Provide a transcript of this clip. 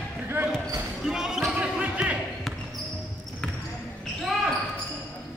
You're good.